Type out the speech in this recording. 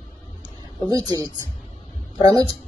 Вытереть, промыть.